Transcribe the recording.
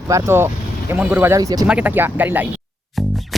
এবার তো এমন গরু বাজার হইছে, মার্কেট থাকিয়া গাড়ি লাইন।